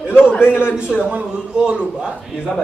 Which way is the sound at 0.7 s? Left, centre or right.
Centre.